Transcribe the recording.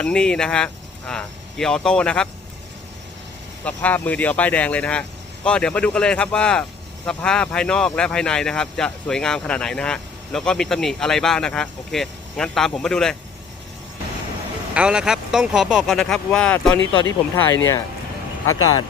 นี่นะฮะ เกียร์ออโต้นะครับ สภาพมือเดียวป้ายแดงเลยนะฮะก็เดี๋ยวมาดูกันเลยครับว่าสภาพภายนอกและภายในนะครับ จะสวยงามขนาดไหนนะฮะแล้วก็มีตำหนิอะไรบ้างนะฮะโอเคงั้นตามผมมาดูเลย เอาละครับต้องขอบอกก่อนนะครับว่าตอนนี้ตอนที่ผมถ่ายเนี่ย อากาศ